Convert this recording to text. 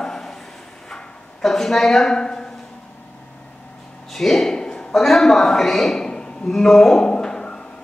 तब कितना आएगा? 6। अगर हम बात करें 9।